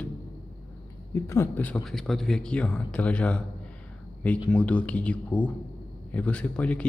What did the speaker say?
E pronto, pessoal, vocês podem ver aqui, ó, a tela já meio que mudou aqui de cor. Aí você pode aqui.